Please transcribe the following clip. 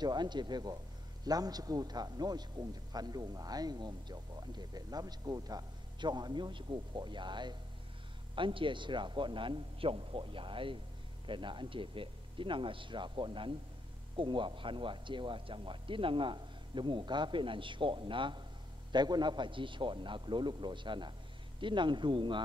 Majaw anhte hpe gaw lam shagu hta naw shakung jahpan lu nga ai ngu majaw gaw, anhte hpe lam shagu hta jawng amyu shagu hpaw ya ai, anhte a shara kaw nan jawng hpaw ya ai, rai nna anhte hpe tinang a shara kaw nan kung wa hpan wa, chye wa chyang wa, tinang a lamu ga hpe nan shaw nna, dai kaw na hpaji shaw nna, galaw lu galaw sha na, tinang lu nga.